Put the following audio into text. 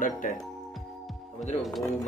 है, समझ रहे हो वो।